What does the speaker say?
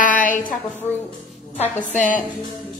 Type of fruit, type of scent.